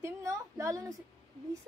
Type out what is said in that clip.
Team, no? Lalo na si Lisa.